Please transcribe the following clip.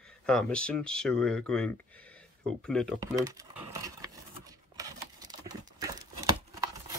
Hammerson, so we're going to open it up now.